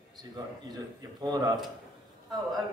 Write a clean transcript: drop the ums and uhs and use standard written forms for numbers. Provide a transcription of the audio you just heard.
So you pull it up. Oh.